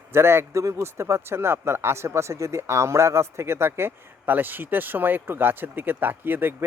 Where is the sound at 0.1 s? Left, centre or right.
Right.